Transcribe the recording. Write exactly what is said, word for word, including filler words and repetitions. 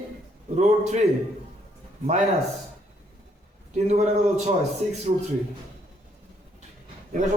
Root three minus তিন দুগুণে কত? ছয়, six root three. এটা।